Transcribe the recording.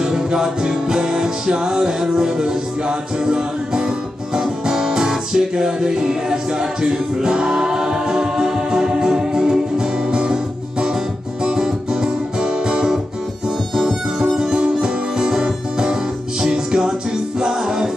Got to play and shout, and rivers got to run. Chickadee has got to fly. She's got to fly.